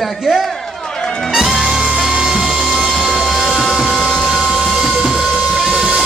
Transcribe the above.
Yeah!